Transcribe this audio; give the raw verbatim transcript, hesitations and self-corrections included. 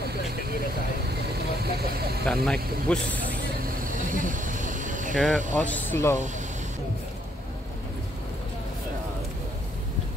Kita naik bus ke Oslo.